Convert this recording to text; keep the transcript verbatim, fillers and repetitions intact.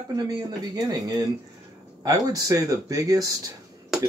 Happened to me in the beginning, and I would say the biggest,